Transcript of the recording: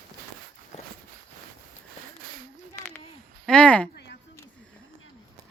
예.